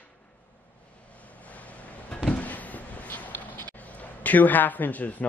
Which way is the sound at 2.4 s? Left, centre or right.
Left.